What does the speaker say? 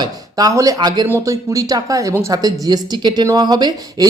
তাহলে আগের মতোই 20 টাকা এবং সাথে জিএসটি কেটে নেওয়া হবে। এই।